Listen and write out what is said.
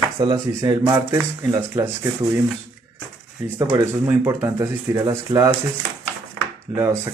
Estas las hice el martes en las clases que tuvimos. Listo, por eso es muy importante asistir a las clases. Las